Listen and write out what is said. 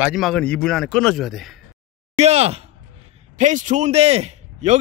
마지막은 2분 안에 끊어줘야 돼. 야, 페이스 좋은데.